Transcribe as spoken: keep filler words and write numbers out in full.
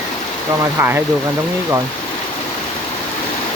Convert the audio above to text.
ก็มาถ่ายให้ดูกันตรงนี้ก่อน